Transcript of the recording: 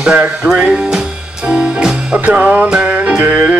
That great, come and get it.